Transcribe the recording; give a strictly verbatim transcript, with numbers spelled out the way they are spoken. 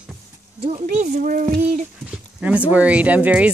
Don't be worried. I'm worried. I'm very.